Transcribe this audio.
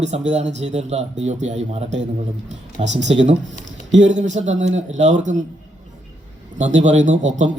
സംവിധാനം ചെയ്തിട്ടുള്ള DOP ആയി മാറട്ടെ എന്നുള്ളതും ആശംസിക്കുന്നു. ഈ ഒരു നിമിഷം തന്നതിന് എല്ലാവർക്കും നന്ദി പറയുന്നു. ഒപ്പം.